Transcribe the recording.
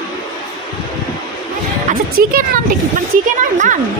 আচ্ছা, চিকেন নানটা কি? মানে চিকেন আর নান?